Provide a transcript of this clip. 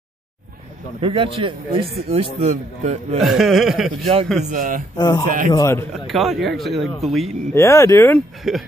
Who got you? At least the junk is Oh, God. God, you're actually like bleeding. Yeah, dude.